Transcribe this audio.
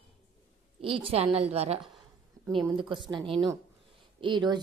ఈ ఛానల్ ద్వారా మీ ముందుకు వస్తున్న నేను ఈరోజు.